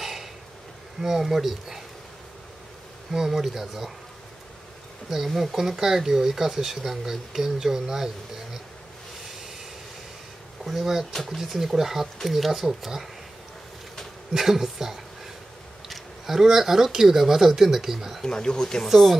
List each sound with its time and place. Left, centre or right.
0.0 s a sound: centre
1.0 s speech: centre
3.1 s speech: centre
5.1 s speech: centre
10.6 s speech: centre
14.3 s speech: centre
18.2 s speech: centre